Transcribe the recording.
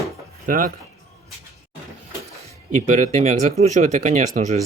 Так. І перед тим, як закручувати, звісно ж,